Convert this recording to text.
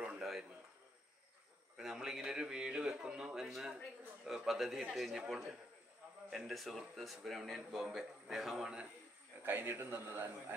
ഉണ്ടായിരുന്നു. അപ്പം നമ്മളിങ്ങനെ ഒരു വീട് വെക്കുന്നു എന്ന് പദ്ധതി ഇട്ട് കഴിഞ്ഞപ്പോൾ എന്റെ സുഹൃത്ത് സുബ്രഹ്മണ്യൻ ബോംബെ, ഇദ്ദേഹമാണ് കൈനീട്ടം തന്നത്.